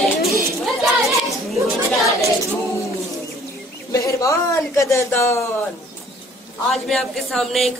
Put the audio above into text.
मेहरबान कदरदान, आज मैं आपके सामने एक